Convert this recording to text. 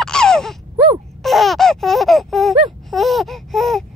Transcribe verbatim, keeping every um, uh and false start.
Woo! Woo!